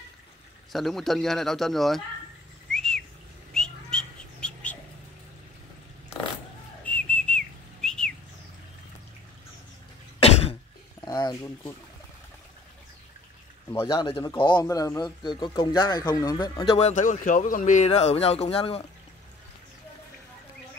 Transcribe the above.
Sao đứng một chân kia lại đau chân rồi? À, run cút. Bỏ rác để cho nó có, không biết là nó có công giác hay không nữa không biết. Cho em thấy con khiếu với con mi đó ở với nhau công giác đúng không?